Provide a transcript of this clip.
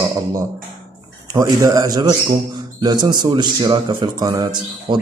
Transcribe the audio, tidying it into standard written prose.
الله. وإذا أعجبتكم لا تنسوا الاشتراك في القناة.